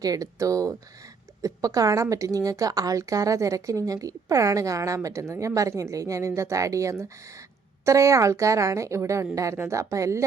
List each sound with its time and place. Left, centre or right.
0.0 s a woman's voice: right